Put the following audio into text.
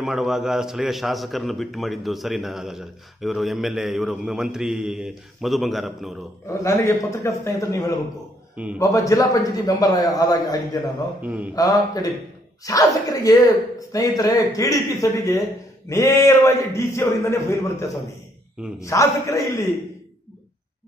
ಮಾಡುವಾಗ ಸ್ಥಳೀಯ ಶಾಸಕರನ್ನು ಬಿಟ್ಟು ಮಾಡಿದ್ದು ಸರಿನಾ? ಇವರು MLA, ಇವರು ಮಂತ್ರಿ ಮಧು ಬಂಗಾರಪ್ಪನವರು. ನನಗೆ ಪತ್ರಿಕಾ ಸ್ನೇಹಿತರು ನೀವು ಹೇಳಬೇಕು, ಒಬ್ಬ ಜಿಲ್ಲಾ ಪಂಚಾಯತಿ ಮೆಂಬರ್ ಆದಾಗ ಆಗಿದ್ದೆ ನಾನು. ಶಾಸಕರಿಗೆ ಸ್ನೇಹಿತರೆ, KDP ಸಭೆಗೆ ನೇರವಾಗಿ DC ಅವರಿಂದನೇ ಫೈಲ್ ಬರುತ್ತೆ ಸ್ವಾಮಿ. ಶಾಸಕರೇ ಇಲ್ಲಿ.